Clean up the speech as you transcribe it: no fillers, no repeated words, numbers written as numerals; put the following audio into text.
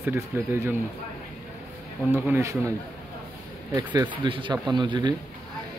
ডিসপ্লেতে, এই জন্য, অন্য কোনো ইস্যু নাই। XS 256 GB.